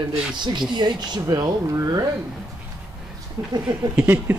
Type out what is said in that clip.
And a 68 Chevelle rear end.